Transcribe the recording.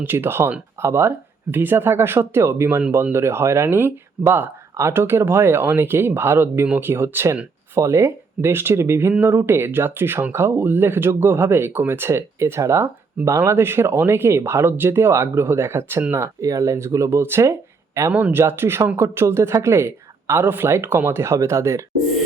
বঞ্চিত হন। আবার ভিসা থাকা সত্ত্বেও বিমানবন্দরে হয়রানি বা আটকের ভয়ে অনেকেই ভারত বিমুখী হচ্ছেন। ফলে দেশটির বিভিন্ন রুটে যাত্রী সংখ্যাও উল্লেখযোগ্যভাবে কমেছে। এছাড়া বাংলাদেশের অনেকেই ভারত যেতেও আগ্রহ দেখাচ্ছেন না। এয়ারলাইন্সগুলো বলছে, এমন যাত্রী সংকট চলতে থাকলে আরও ফ্লাইট কমাতে হবে তাদের।